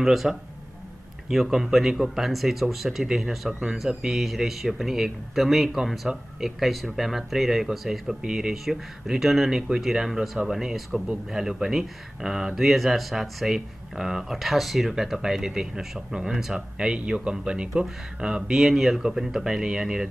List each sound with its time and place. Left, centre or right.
0.0 s speech: centre
6.1 s speech: centre
6.4 s speech: centre
8.2 s speech: centre
18.6 s speech: centre